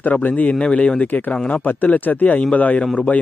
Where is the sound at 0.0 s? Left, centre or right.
Left.